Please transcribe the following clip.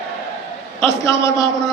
আজকে আমার মা বোনেরা।